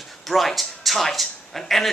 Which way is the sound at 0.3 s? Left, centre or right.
Centre.